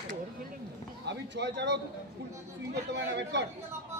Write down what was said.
আমি 6-4ও ফুল সুইং করতে পারি না, ব্যাট কর।